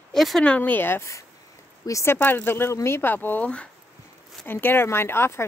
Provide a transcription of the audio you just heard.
If and only if we step out of the little me bubble and get our mind off